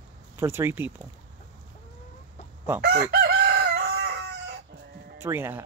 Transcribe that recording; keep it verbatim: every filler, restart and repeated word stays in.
For three people. Well, three, three and a half.